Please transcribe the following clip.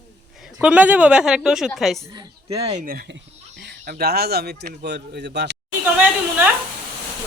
কমে যাবো, ব্যথার একটা ওষুধ খাইস। তাই না, আমি ঢাকা যাম একটু পর, ওই যে বাস। কি কমাই দিমু না?